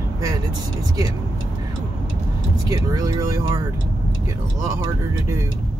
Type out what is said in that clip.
Man, it's getting really, really hard. Getting a lot harder to do.